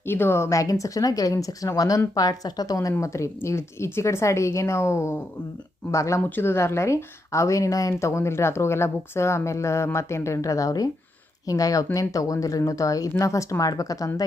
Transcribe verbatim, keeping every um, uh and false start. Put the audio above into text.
ಇದು ಮ್ಯಾಗಿನ ಸೆಕ್ಷನ್, ಕೆಳಗಿನ ಸೆಕ್ಷನ್ ಒಂದೊಂದು ಪಾರ್ಟ್ಸ್ ಅಷ್ಟೇ ತೊಗೊಂಡೇನು. ಮತ್ತು ರೀ ಇಲ್ಲಿ ಈಚೆ ಕಡೆ ಸೈಡ್ ಈಗೇನು ನಾವು ಬಾಗ್ಲ ಮುಚ್ಚಿದಾರಲ್ಲ ರೀ, ಅವೇನಿನ ಏನು ತೊಗೊಂಡಿಲ್ಲ ರೀ. ಅದ್ರೊಳಗೆಲ್ಲ ಬುಕ್ಸ್ ಆಮೇಲೆ ಮತ್ತೇನ್ರ ಏನ್ರ ಅದಾವೆ ರೀ. ಹಿಂಗಾಗಿ ಅವನ್ನೇನು ತೊಗೊಂಡಿಲ್ಲ ರೀ ಇನ್ನೂ. ತ ಇದನ್ನ ಫಸ್ಟ್ ಮಾಡ್ಬೇಕಂತಂದು.